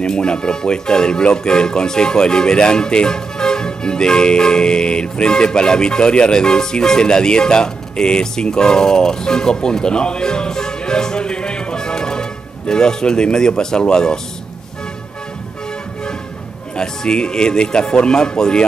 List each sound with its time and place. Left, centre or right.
0.0 s speech: centre
16.7 s speech: centre